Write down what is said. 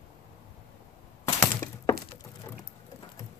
(no speech)